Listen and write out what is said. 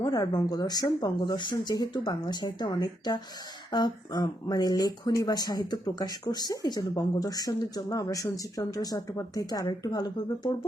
আর বঙ্গদর্শন। বঙ্গদর্শন যেহেতু বাংলা সাহিত্যে অনেকটা মানে লেখনী বা সাহিত্য প্রকাশ করছে, এই জন্য বঙ্গদর্শনের জন্য আমরা সঞ্জীবচন্দ্র চট্টোপাধ্যায়কে আরো একটু ভালোভাবে পড়বো।